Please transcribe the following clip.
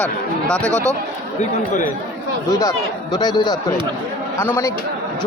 দাঁতে কত? দুই কোন করে। দুই দাঁত, দুটাই দুই দাঁত করে। আনুমানিক।